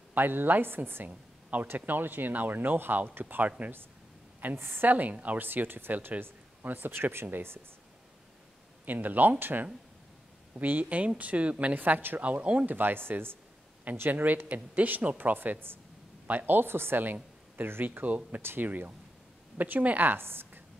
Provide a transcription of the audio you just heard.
By licensing our technology and our know-how to partners and selling our CO2 filters on a subscription basis. In the long term, we aim to manufacture our own devices and generate additional profits by also selling the RECO material. But you may ask,